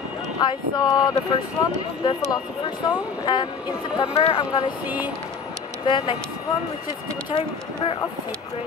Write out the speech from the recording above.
I saw the first one, The Philosopher's Stone, and in September I'm gonna see the next one, which is The Chamber of Secrets.